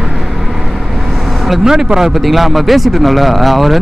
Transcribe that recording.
உங்களுக்கு முன்னாடி போகிறாரு பார்த்தீங்களா, நம்ம பேசிட்டு இருந்தோம்ல, அவர்.